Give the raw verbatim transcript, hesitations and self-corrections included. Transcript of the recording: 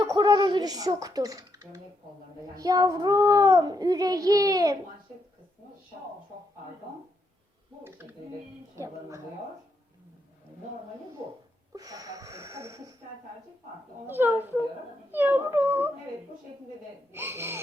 Koronavirüs yoktur. Gömlek kollarında yani Yavrum, yüreğim. Manşet kısmı çok, çok pardon. Bu şekilde kullanılıyor. Normali bu. Fakat tabii kişisel tercih farklı. Ona Yavrum, saygı duyuyorum. yavrum. Evet, bu şekilde de.